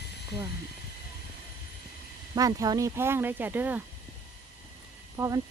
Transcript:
กว้าง บ้านแถวนี้แพงเลยจ้ะเด้อ เพราะมัน